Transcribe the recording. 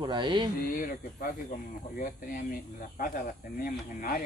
Por ahí. Sí, lo que pasa es que como yo tenía la casa las teníamos en área.